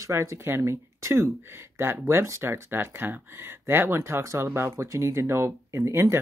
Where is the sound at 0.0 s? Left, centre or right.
Right.